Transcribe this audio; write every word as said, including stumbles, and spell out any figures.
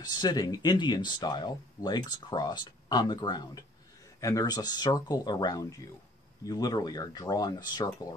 Sitting Indian style, legs crossed, on the ground. And there's a circle around you. You literally are drawing a circle.